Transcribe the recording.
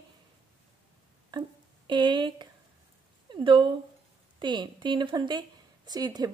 अब 1 2 3, 3 फंदे सीधे।